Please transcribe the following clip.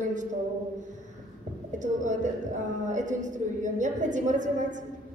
Что эту индустрию, ее необходимо развивать.